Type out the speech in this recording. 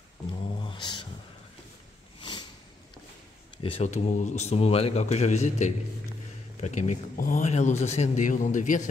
Nossa. Esse é o túmulo mais legal que eu já visitei. Pra quem me... Olha, a luz acendeu, não devia.